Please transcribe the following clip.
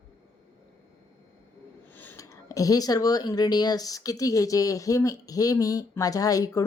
हे सर्व इंग्रेडियंट्स किती घ्यायचे हे मी माझ्या आईकडून.